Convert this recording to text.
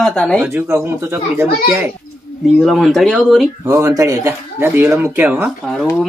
હતા નહીં. હજુ કહું હું તો ચોક બીજા મૂક્યા. દિવેલા મંતળી આવ દોરી. હો, હંતાડી જા જા, દિવેલા મૂક્યા હો. હારું.